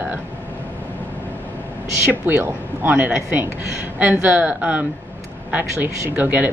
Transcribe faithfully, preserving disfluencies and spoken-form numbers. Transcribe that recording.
ship wheel on it, I think. And the, um, I actually should go get it.